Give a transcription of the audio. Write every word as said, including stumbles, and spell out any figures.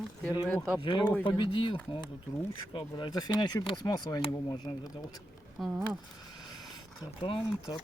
Я его, Первый этап я его пройден. Победил. Вот тут ручка, бля. Это фигня еще и пластмассовая, не бумажная. Вот это вот. Ага. Та-там, та.